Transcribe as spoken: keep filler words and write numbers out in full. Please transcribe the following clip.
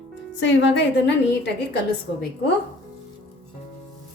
So ಇವಾಗ ಇದನ್ನು ನೀಟಾಗಿ ಕಲಿಸ್ಕೋಬೇಕು.